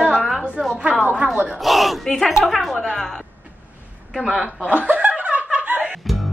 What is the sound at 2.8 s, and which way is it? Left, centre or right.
Speech, centre.